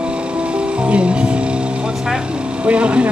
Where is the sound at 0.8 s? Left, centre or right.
Right.